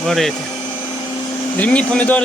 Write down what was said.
Варити. Дрібні помідори.